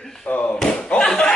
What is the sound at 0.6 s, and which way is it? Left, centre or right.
Slam, centre.